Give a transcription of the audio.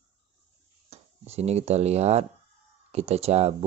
Di sini kita lihat, kita cabut.